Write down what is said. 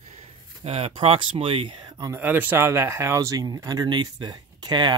Approximately on the other side of that housing underneath the cap.